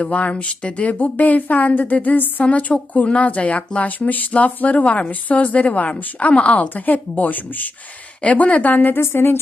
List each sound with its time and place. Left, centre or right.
0.0 s speech: left
9.0 s a woman's voice: left